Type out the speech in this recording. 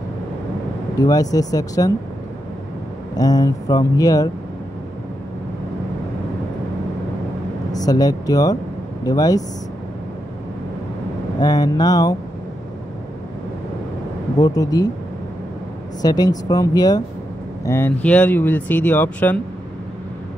Devices section, and from here select your device, and now go to the settings from here, and here you will see the option.